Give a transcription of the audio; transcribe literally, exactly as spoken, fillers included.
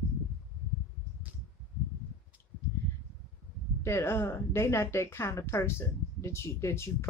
That uh, they not that kind of person that you that you.